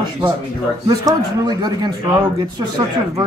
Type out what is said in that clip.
But this card's really good against Rogue. It's just such a